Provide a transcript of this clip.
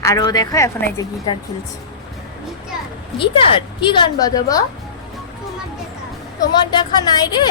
আর ও দেখো এখন এই যে গিটার খেলছে। গিটার কি গান বাজাবা? তোমার দেখা নাই রে।